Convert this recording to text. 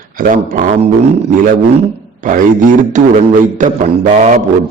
அதான் பாம்பும் நிலவும் பகை தீர்த்து உடன் வைத்த பண்பா போற்றி.